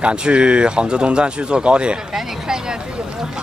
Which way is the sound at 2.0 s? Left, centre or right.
Centre.